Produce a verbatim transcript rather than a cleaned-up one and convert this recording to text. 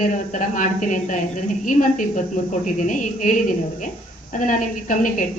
ಇರೋ ಥರ ಮಾಡ್ತೀನಿ ಅಂತ ಇದ್ದೀನಿ. ಈ ಮಂತ್ ಇಪ್ಪತ್ತ್ಮೂರು ಕೊಟ್ಟಿದ್ದೀನಿ, ಈಗ ಹೇಳಿದ್ದೀನಿ ಅವ್ರಿಗೆ. ಅದನ್ನು ನಿಮಗೆ ಕಮ್ಯುನಿಕೇಟ್.